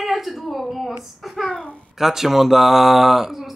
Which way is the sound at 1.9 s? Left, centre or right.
Centre.